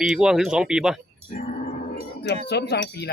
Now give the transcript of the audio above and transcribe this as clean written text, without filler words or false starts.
ปีกว่าถึง2 ปีป่ะ เกือบสม2 ปีแล้ว.